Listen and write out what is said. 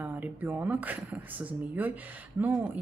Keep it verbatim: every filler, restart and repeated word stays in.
Ребенок со змеей. Но